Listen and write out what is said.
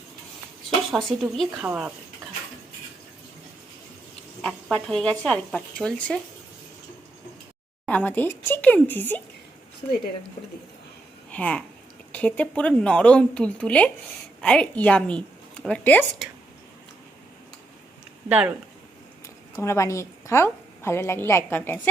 So সসে ডুবিয়ে খাওয়ার অপেক্ষা। এক পাট হয়ে গেছে, আরেক পাট চলছে। আমাদের চিকেন চিজি। শুধু এটা এরকম করে দিয়ে দেবো। হ্যাঁ, খেতে পুরো নরম তুলতুলে আর ইয়ামি। এবার টেস্ট দারুণ। তোমরা বানিয়ে খাও, ভালো লাগলে লাইক, কমেন্ট।